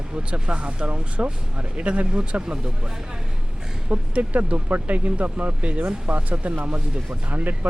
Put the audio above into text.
হচ্ছে আপনার হাতার অংশ, আর এটা থাকবে হচ্ছে আপনার দোপাট্টা। প্রত্যেকটা দোপাট্টাই কিন্তু আপনারা পেয়ে যাবেন 5 হাতের নামাজি দোপাট্টা, 100।